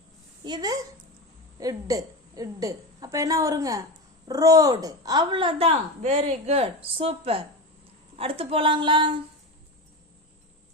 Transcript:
இது இட்டு இட்டு. அப்போ என்ன வருங்க? ரோடு. அவ்வளோதான். Very good, super. அடுத்து போகலாங்களா?